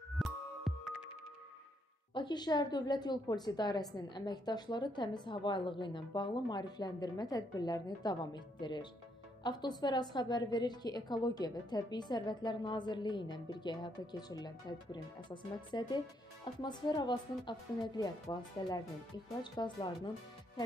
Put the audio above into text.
Bakı şəhər Dövlət Yol Polisi İdarəsinin əməkdaşları təmiz hava aylığı ilə bağlı maarifləndirmə tədbirlərini davam etdirir. Avtosfer az xəbər verir ki, Ekologiya və Təbii Sərvətlər Nazirliyi ilə birgə həyata keçirilən tədbirin əsas məqsədi atmosfer havasının avtonəqliyyat vasitələrinin ixrac qazlarının